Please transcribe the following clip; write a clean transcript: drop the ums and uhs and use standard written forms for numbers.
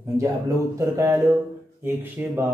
म्हणजे आपलं उत्तर काय आलं? 152.